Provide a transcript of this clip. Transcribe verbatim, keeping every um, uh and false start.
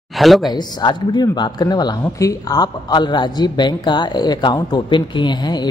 Hello guys, आज की video में बात करने वाला हूं कि आप अल राजी बैंक का अकाउंट ओपन किए हैं।